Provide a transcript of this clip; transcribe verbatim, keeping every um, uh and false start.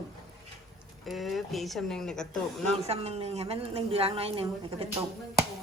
เออปีชำนึงเดี๋ยวก็ตบเนาะ ปิ้งซ้ำหนึ่งๆให้มันเหลืองๆหน่อยหนึ่งแล้วก็ไปต้ม.